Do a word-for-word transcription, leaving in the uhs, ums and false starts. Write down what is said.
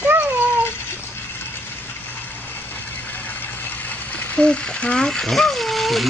Peacock.